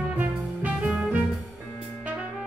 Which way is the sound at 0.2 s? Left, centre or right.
Right.